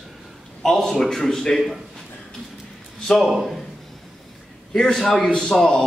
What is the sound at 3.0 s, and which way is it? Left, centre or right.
Speech, centre.